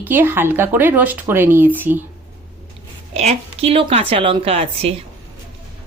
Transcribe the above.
হালকা করে রোস্ট করে নিয়েছি। 1 কিলো কাঁচা লঙ্কা আছে।